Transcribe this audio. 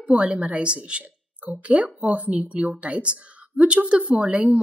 Polymerization, okay, of nucleotides, which of the following